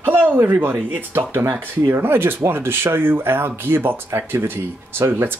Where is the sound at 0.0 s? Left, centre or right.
Right.